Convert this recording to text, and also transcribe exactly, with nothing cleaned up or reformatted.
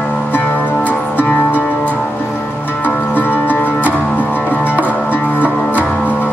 (no speech)